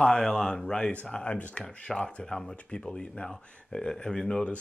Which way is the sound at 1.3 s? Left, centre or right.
Left.